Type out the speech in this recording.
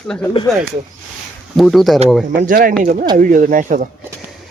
Boot ઉતારો હવે. મને જરાય નહીં ગમે આ વિડીયો નાખ્યો તો.